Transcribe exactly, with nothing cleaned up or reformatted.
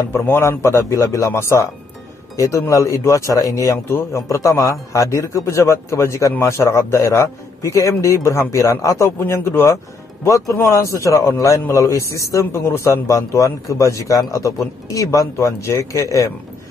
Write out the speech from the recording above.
Permohonan pada bila-bila masa, yaitu melalui dua cara ini yang tu. Yang pertama, hadir ke Pejabat Kebajikan Masyarakat Daerah P K M D berhampiran, ataupun yang kedua, buat permohonan secara online melalui sistem pengurusan bantuan kebajikan ataupun e-bantuan J K M.